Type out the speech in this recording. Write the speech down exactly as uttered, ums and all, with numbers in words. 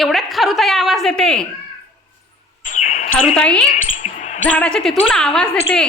एवढ्यात खारुताई आवाज देते. खारुताई झाडाच्या तिथून आवाज देते.